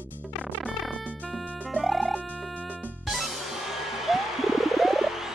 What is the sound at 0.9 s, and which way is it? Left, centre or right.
Music, left.